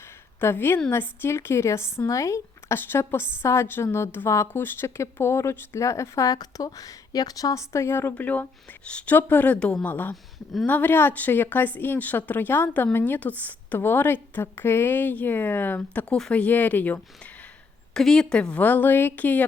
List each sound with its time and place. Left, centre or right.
0.3 s a woman's voice: left
8.1 s speech: left
16.0 s speech: centre
16.3 s speech: left
17.9 s speech: centre